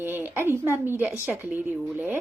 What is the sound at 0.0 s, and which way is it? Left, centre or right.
A woman's voice, right.